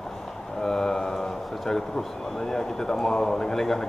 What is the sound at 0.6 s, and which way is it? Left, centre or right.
Speech, centre.